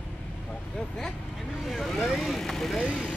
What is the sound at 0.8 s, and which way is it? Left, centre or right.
Speech, centre.